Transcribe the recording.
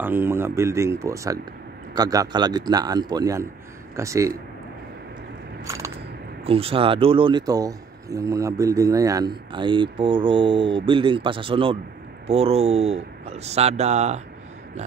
Ang mga building po sa kalagitnaan po niyan. Kasi kung sa dulo nito, yung mga building na yan ay puro building pa sa sunod, puro kalsada.